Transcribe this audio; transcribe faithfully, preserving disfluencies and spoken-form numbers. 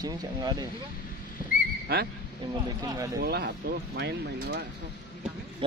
Sini sih nggak ada ya? Hah? Yang ngebekin nggak ada. Ulah atuh main main heula sok.